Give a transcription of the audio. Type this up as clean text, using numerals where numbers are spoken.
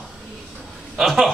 Oh.